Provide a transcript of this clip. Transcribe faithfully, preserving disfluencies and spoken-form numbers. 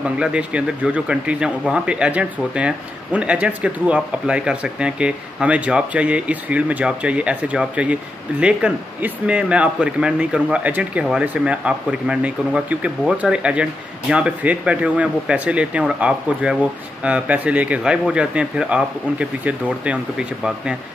बांग्लादेश के अंदर जो जो कंट्रीज़ हैं वहाँ पे एजेंट्स होते हैं, उन एजेंट्स के थ्रू आप अप्लाई कर सकते हैं कि हमें जॉब चाहिए, इस फील्ड में जॉब चाहिए, ऐसे जॉब चाहिए। लेकिन इसमें मैं आपको रिकमेंड नहीं करूँगा, एजेंट के हवाले से मैं आपको रिकमेंड नहीं करूँगा, क्योंकि बहुत सारे एजेंट यहाँ पे फेक बैठे हुए हैं, वो पैसे लेते हैं और आपको जो है वो पैसे लेके गायब हो जाते हैं। फिर आप उनके पीछे दौड़ते हैं, उनके पीछे भागते हैं।